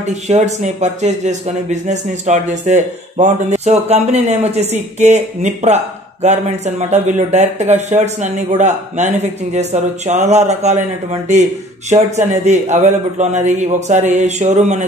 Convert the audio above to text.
Shirts ని purchase చేసుకుని business ని స్టార్ట్ చేస్తే బాగుంటుంది. So company name వచ్చేసి కే నిప్రా గార్మెంట్స్ అన్నమాట. వీళ్ళు డైరెక్ట్ గా షర్ట్స్ అన్ని కూడా మ్యానుఫ్యాక్చరింగ్ చేస్తారు. చాలా రకాలైనటువంటి షర్ట్స్ అనేది అవైలబుల్ లో ఉన్నది. ఒకసారి షోరూమ్ అనేది.